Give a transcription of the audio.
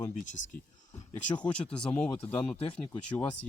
Бомбічний. Якщо хочете замовити дану техніку, чи у вас є.